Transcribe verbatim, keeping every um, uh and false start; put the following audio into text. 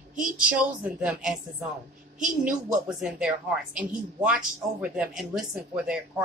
He chosen them as his own. He knew what was in their hearts, and he watched over them and listened for their cries.